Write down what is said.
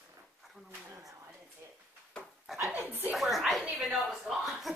I don't know where it is. I don't know. I didn't see it. I didn't see where, I didn't even know it was gone.